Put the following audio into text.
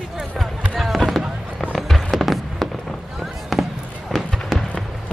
No.